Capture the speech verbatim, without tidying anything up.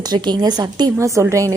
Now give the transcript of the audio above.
இருக்கீங்க, சத்தியமாக சொல்கிறேன்.